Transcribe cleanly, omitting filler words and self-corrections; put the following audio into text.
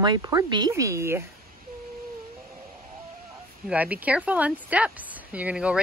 My poor baby. You gotta be careful on steps. You're gonna go right.